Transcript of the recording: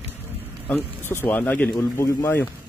Ang suswan agi ni ulbog yung mayo.